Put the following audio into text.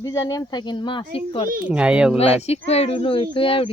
બીજાને એમ થાય કે માં શીખવાડતી. હા, એવું લાગે. શીખવાડ્યું ન હોય તો આવડી.